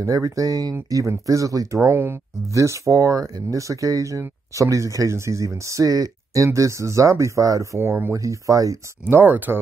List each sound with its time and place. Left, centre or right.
0.0 s speech: right
7.8 s speech: right
8.1 s speech: right
9.1 s speech: right